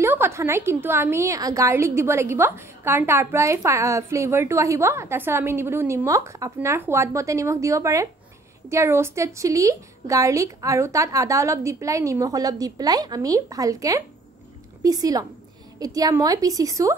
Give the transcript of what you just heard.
কথা নাই, কিন্তু আমি গাৰ্লিক দিব লাগিব, কাৰণ তাৰ পৰাই ফ্লেভাৰটো আহিব। তাৰপিছত আমি দিলোঁ নিমখ, আপোনাৰ সোৱাদ মতে নিমখ দিব পাৰে। এতিয়া roasted chilli, garlic আৰু তাত আদা অলপ দি পেলাই, নিমখ অলপ দি পেলাই আমি ভালকৈ পিচি ল'ম। এতিয়া মই পিচিছোঁ।